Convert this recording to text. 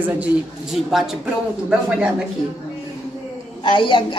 De bate-pronto, dá uma olhada aqui. Aí